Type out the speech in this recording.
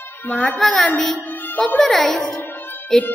Mahatma Gandhi popularized it.